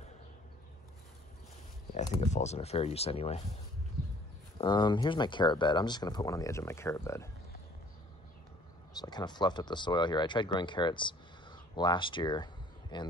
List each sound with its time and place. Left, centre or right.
2.0 s speech: left
4.6 s speech: centre
9.0 s speech: centre